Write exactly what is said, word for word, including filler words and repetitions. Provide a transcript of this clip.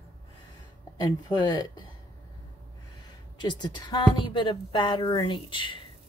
And put just a tiny bit of batter in each.